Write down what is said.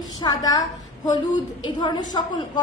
সাদা, হলুদ, এই ধরনের সকল।